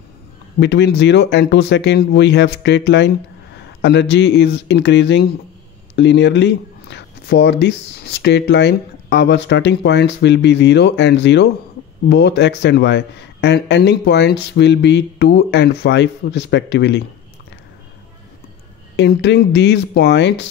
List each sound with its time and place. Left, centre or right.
0.6 s speech: left
18.9 s speech: left